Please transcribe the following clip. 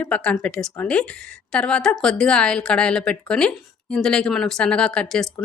పక్కన పెట్టేసుకోండి. తర్వాత కొద్దిగా ఆయిల్ కడాయిలో పెట్టుకొని ఇందులోకి మనం సన్నగా కట్ చేసుకున్న.